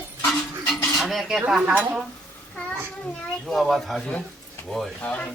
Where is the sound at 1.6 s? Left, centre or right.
Right.